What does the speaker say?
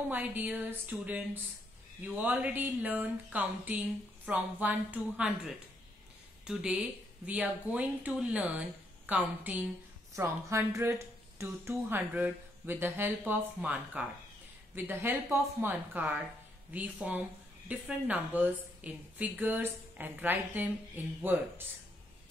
My dear students, you already learned counting from 1 to 100. Today we are going to learn counting from 100 to 200 with the help of Maan card. With the help of Maan card, we form different numbers in figures and write them in words.